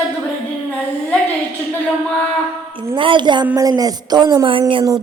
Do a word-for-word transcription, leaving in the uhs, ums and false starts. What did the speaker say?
ബ്രെഡിന് നല്ല ടേസ്റ്റ് ഉണ്ടല്ലോ അമ്മ. എന്നാൽ നമ്മൾ നെസ്റ്റോന്ന് വാങ്ങിയ.